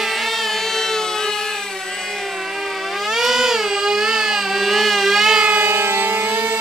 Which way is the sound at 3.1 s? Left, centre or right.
Centre.